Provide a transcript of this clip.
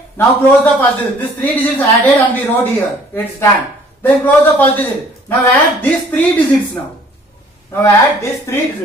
Now close the first digit. These 3 digits added and we wrote here. It's done. Then close the first digit. Now add these 3 digits now. Now add these 3 digits.